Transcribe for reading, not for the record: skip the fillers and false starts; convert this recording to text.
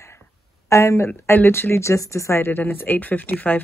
I literally just decided, and it's 8:55.